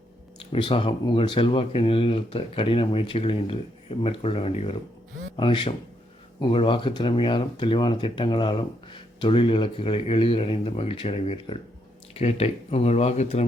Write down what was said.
விசாகம், உங்கள் செல்வாக்கை நிலைநிறுத்த கடின முயற்சிகளை இன்று மேற்கொள்ள வேண்டி வரும். அனுஷம், உங்கள் வாக்குத்திறமையாலும் தெளிவான திட்டங்களாலும் தொழில் இலக்குகளை எளிதில் அடைந்து மகிழ்ச்சி அடைவீர்கள். கேட்டை, உங்கள் வாக்குத்திறமை.